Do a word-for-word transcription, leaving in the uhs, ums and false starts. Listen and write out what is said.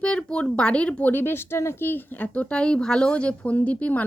বাড়ির পরিবেশটা নাকি এতটাই ভালো যে ফন্দীপই।